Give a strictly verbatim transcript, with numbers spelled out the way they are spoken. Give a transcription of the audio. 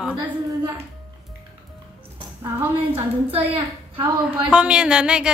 我们再试试看，把后面转成这样，它会不会？后面的那个。